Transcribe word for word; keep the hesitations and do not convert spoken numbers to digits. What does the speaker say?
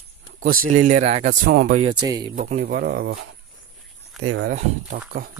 कोसेली लिएर आएका छौँ। अब यो चाहिँ बोक्नै पर्यो, अब त्यही भएर टक्क।